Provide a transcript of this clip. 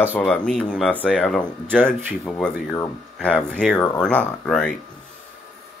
That's what I mean when I say I don't judge people whether you have hair or not, right?